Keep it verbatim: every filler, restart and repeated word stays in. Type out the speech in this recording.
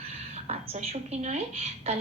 আচ্ছা, সুখী নয় তাহলে।